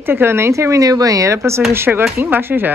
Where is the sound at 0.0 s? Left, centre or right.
Centre.